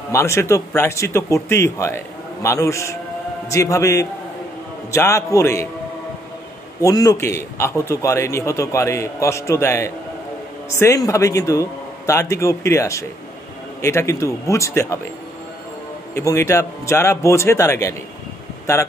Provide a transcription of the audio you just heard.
মানুষের তো প্রায়শ্চিত্ত করতেই হয়। মানুষ যেভাবে যা করে অন্যকে আহত করে, নিহত করে, কষ্ট দেয়, সেমভাবে কিন্তু তার দিকেও ফিরে আসে। এটা কিন্তু বুঝতে হবে, এবং এটা যারা বোঝে তারা জ্ঞানী, তারা।